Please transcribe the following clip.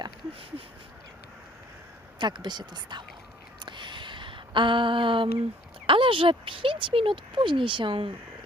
Tak by się to stało. Ale że 5 minut później się